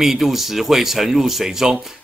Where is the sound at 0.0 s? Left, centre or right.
Centre.